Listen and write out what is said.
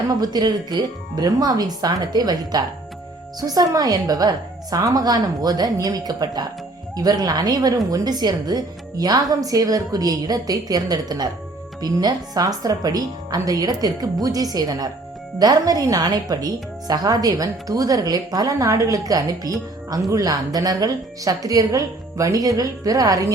தர்மபுத்திரருக்கு பிரம்மாவின் ஸ்தானத்தை வகித்தார். சுசர்மா என்பவர் சாமகானம் ஓத நியமிக்கப்பட்டார். இவர்கள் அனைவரும் ஒன்று சேர்ந்து யாகம் செய்வதற்குரிய இடத்தை தேர்ந்தெடுத்தனர். பின்னர் சாஸ்திரப்படி அந்த இடத்திற்கு பூஜை செய்தனர். தர்மரின் ஆணைப்படி சகாதேவன் தூதர்களை பல நாடுகளுக்கு அனுப்பி அங்குள்ள அந்தணர்கள், சத்திரியர்கள், வணிகர்கள், பிற அறிஞர்கள்.